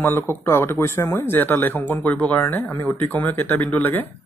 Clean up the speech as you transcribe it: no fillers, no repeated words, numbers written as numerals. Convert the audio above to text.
তোমালোককতো আগতে কৈছোৱে মই যে এটা লেখ অংকন কৰিবৰ কাৰণে আমি অতি কমেও কেইটা বিন্দু লাগে?